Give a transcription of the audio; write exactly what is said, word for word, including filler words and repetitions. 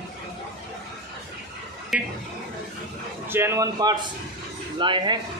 Genuine parts लाए हैं।